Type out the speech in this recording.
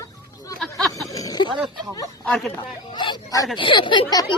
আরে থাম, আর কেটা, আর কেটা?